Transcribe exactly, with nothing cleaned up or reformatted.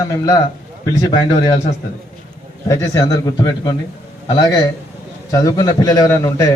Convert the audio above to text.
మిమ్మల్ని పిలిచి bind over చేయాల్సి వస్తుంది. దయచేసి అందరు గుర్తుపెట్టుకోండి. అలాగే చదువుకున్న పిల్లలు ఎవరైనా ఉంటే.